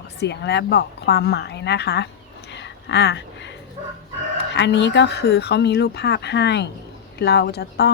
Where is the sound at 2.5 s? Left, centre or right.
Left.